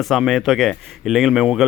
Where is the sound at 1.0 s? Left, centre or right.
Centre.